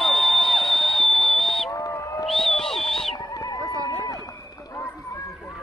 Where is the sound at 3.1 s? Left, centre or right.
Left.